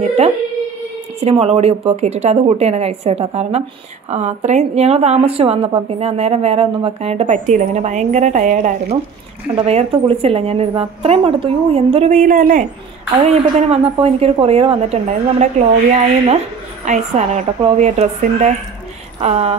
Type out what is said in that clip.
കഴിഞ്ഞിട്ട് ഇച്ചിരി മുളക് പൊടി ഉപ്പൊക്കെ ഇട്ടിട്ട് അത് കൂട്ടിയാണ് കഴിച്ചത് കേട്ടോ. കാരണം അത്രയും ഞങ്ങൾ താമസിച്ച് വന്നപ്പം പിന്നെ അന്നേരം വേറെ ഒന്നും വെക്കാനായിട്ട് പറ്റിയില്ല. പിന്നെ ഭയങ്കര ടയേർഡായിരുന്നു. കണ്ടോ, വേർത്ത് കുളിച്ചില്ല ഞാനിരുന്ന്, അത്രയും മടുത്തു. അയ്യോ എന്തൊരു വെയിലല്ലേ. അത് കഴിഞ്ഞപ്പോഴത്തേനും വന്നപ്പോൾ എനിക്കൊരു കൊറിയർ വന്നിട്ടുണ്ടായിരുന്നു. നമ്മുടെ ക്ലോവിയായിൽ നിന്ന് അയച്ചതാണ് കേട്ടോ. ക്ലോവിയ ഡ്രസ്സിന്റെ.